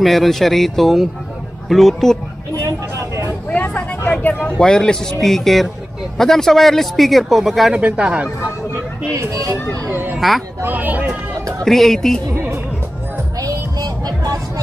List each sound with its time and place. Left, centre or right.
0.0 s a man's voice: centre
2.6 s vehicle: right
3.4 s vehicle: left
4.6 s a man's voice: centre
7.7 s speech: centre
8.7 s a sound: right
9.8 s a sound: right
10.1 s a sound: centre
10.6 s speech: right
11.6 s a man's voice: centre
13.4 s music: right